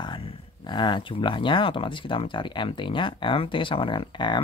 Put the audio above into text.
Nah, jumlahnya otomatis kita mencari MT-nya. MT sama dengan M.